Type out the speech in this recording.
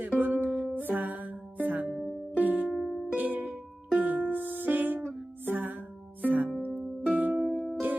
세 번 4, 3, 2, 1, 2, C 4, 3, 2, 1.